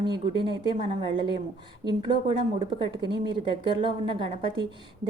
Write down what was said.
ఈ గుడినైతే మనం వెళ్ళలేము. ఇంట్లో కూడా ముడుపు కట్టుకుని మీరు దగ్గరలో ఉన్న గణపతి.